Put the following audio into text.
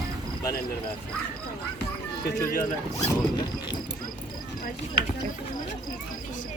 Ben ellerimi versin. Şu çocuğa ver.